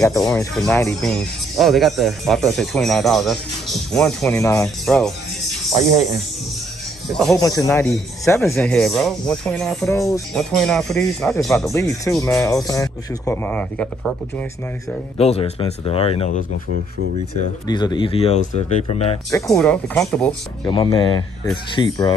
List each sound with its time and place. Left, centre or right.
0.0 s speech: centre
7.3 s speech: centre
10.3 s speech: centre
15.1 s speech: left
17.6 s speech: centre
19.3 s speech: centre
20.6 s speech: centre